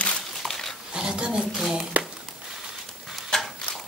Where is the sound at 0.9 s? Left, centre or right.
Centre.